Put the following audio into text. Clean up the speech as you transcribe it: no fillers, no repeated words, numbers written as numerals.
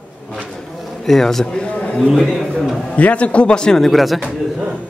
ए हजुर, यहाँ चाहिँ को बस्ने भन्ने कुरा चाहिँ?